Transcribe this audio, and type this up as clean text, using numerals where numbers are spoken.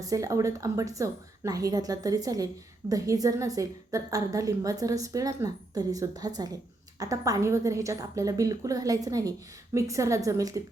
नसेल आवडत आंबट चव, नाही घातला तरी चालेल. दही जर नसेल तर अर्धा लिंबाचा रस पिळात ना तरीसुद्धा चालेल. आता पाणी वगैरे ह्याच्यात आपल्याला बिलकुल घालायचं नाही. मिक्सरला जमेल.